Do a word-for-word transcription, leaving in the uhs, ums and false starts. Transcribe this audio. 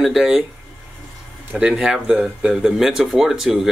Today, I didn't have the, the, the mental fortitude.